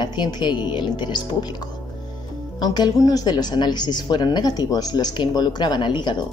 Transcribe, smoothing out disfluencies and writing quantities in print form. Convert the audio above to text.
La ciencia y el interés público. Aunque algunos de los análisis fueron negativos, los que involucraban al hígado